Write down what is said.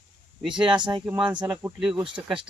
विषय असा आहे की माणसाला कुठलीही गोष्ट कष्ट.